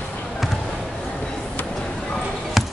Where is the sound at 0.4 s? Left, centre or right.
Centre.